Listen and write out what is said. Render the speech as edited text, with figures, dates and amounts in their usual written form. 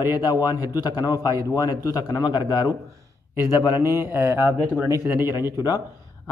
Bareedaa, waan hedduu takka nama fayyadu, waan hedduu takka nama gargaaru is dabalanii update godhanii fidanii jiran jechuudha.